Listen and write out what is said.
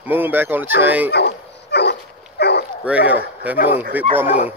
Moon back on the chain. Right here. That's Moon, big boy Moon.